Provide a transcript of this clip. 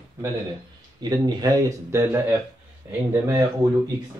ما لا نهاية. إذا نهاية الدالة f عندما يؤول x.